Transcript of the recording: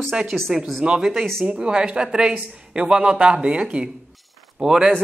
795 e o resto é 3. Eu vou anotar bem aqui. Por